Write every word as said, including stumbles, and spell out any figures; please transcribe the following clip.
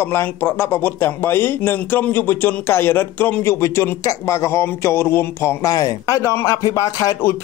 កម្លាំងប្រដាប់អាវុធទាំងបី និងក្រុមយុវជនកាយរិទ្ធ ក្រុមយុវជនកាកបាទក្រហមចូលរួមផងដែរ។ ឯកឧត្តមអភិបាលខេត្តអ៊ុយ។